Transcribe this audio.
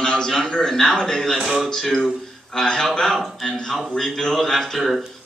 I was younger, and nowadays I go to help out and help rebuild after.